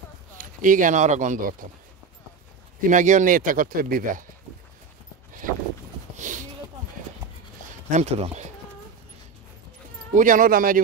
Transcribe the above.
Igen, arra gondoltam. Ti meg jönnétek a többivel. Nem tudom. Ugyanoda megyünk.